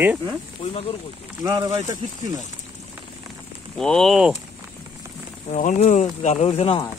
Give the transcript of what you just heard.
কই মাগুর কই? না রে ভাই, এটা কিচ্ছু না। ও। এখন কি জালো উঠছে না মাছ?